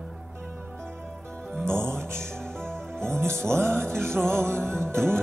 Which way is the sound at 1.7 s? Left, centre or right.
Right.